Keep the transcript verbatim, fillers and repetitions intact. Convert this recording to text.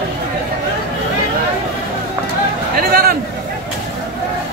এনে দাঁড়ান।